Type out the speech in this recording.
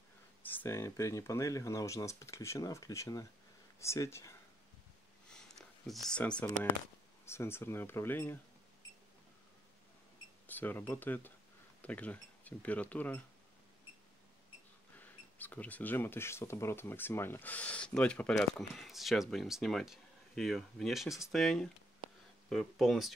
Состояние передней панели. Она уже у нас подключена, включена в сеть. Здесь сенсорное управление. Все работает. Также температура. Скорость отжима 1600 оборотов максимально. Давайте по порядку. Сейчас будем снимать ее внешнее состояние. Полностью.